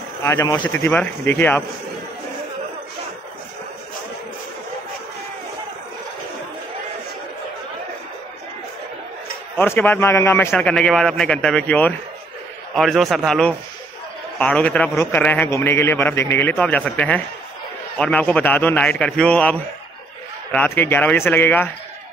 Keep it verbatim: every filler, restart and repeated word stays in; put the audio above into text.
आज अमावस्या तिथि पर देखिए आप। और उसके बाद माँ गंगा में स्नान करने के बाद अपने गंतव्य की ओर, और जो श्रद्धालु पहाड़ों की तरफ रुख कर रहे हैं घूमने के लिए, बर्फ़ देखने के लिए, तो आप जा सकते हैं। और मैं आपको बता दूं, नाइट कर्फ्यू अब रात के ग्यारह बजे से लगेगा।